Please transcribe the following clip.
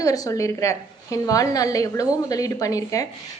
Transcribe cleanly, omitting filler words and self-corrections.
இவர் சொல்லியிருக்கிறார், என் வாழ்நாளில் எவ்வளவோ முதலீடு பண்ணியிருக்கேன்.